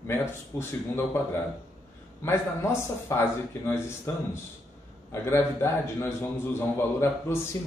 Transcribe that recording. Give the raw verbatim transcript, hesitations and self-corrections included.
Metros por segundo ao quadrado. Mas na nossa fase que nós estamos, a gravidade nós vamos usar um valor aproximado.